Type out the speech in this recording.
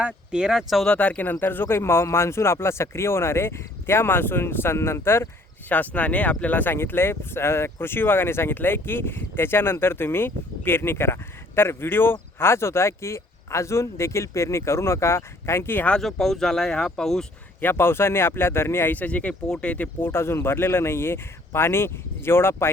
13-14 तारखेनंतर जो काही मान्सून आपला सक्रिय होणार आहे, त्या मान्सून नंतर शासनाने आपल्याला सांगितलं आहे, कृषी विभागाने सांगितलं आहे की त्याच्यानंतर तुम्ही पेरणी करा. तर व्हिडिओ हाच होता की अजून देखील पेरणी करू नका, कारण की हा जो पाऊस झाला आहे, या पावसाने आपल्या धरणी आईचं जे काही पोट आहे ते पोट अजून भरलेलं नाही आहे. पाणी जेवढा पाहिजे.